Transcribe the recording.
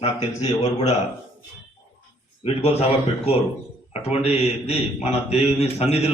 నాకు తెలిసి ఎవరు కూడా వీడ్కోలు సభ పెట్టుకోరు. అటువంటిది మన దేవుని సన్నిధిలో.